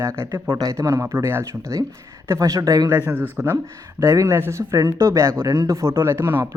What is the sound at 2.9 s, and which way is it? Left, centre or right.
Speech, right.